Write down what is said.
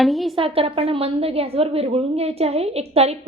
आणि ही साखर आपण मंद गॅसवर विरघळून घ्यायची आहे. एक तारी.